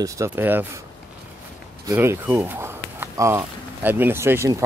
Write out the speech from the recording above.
Stuff they have. It's really cool. Administration.